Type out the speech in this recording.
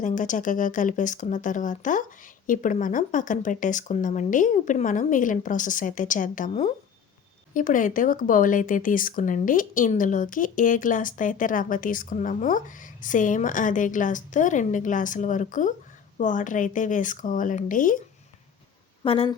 విధంగా చక్కగా కలిపేసుకున్న తర్వాత ఇప్పుడు మనం పక్కన పెట్టేసుకుందామండి. ఇప్పుడు మనం మిగిలిన ప్రాసెస్ అయితే చేద్దాము. ఇప్పుడైతే ఒక బౌల్ అయితే తీసుకునండి. ఇందులోకి ఏ గ్లాస్తో అయితే రవ్వ తీసుకున్నామో సేమ్ అదే గ్లాస్తో 2 గ్లాసుల వరకు వాటర్ అయితే వేసుకోవాలండి. మనం.